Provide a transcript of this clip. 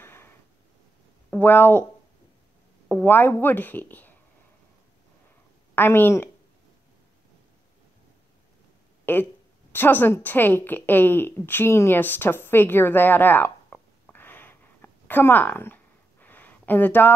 Well, why would he? I mean, it doesn't take a genius to figure that out. Come on. And the